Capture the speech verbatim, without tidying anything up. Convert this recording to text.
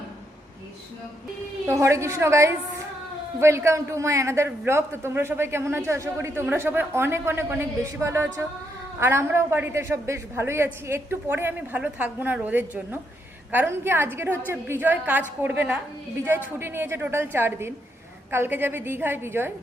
তো হরে Krishna guys, welcome to my another blog. তো তোমরা সবাই কেমন আছো? আশা করি তোমরা সবাই অনেক অনেক অনেক বেশি ভালো আছো, আর আমরাও বাড়িতে সব বেশ ভালোই আছি। একটু পরে আমি ভালো থাকবো না রোদের জন্য, কারণ কি আজকের হচ্ছে বিজয় কাজ করবে না, বিজয় ছুটি নিয়েছে টোটাল চার দিন। কালকে যাবে দীঘায় বিজয়।